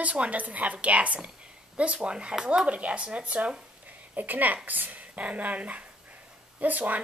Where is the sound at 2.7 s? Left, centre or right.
Right.